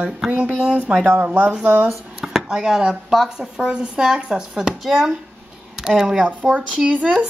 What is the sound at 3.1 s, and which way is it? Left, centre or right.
Speech, centre.